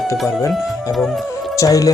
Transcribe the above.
করতে পারবেন এবং চাইলে।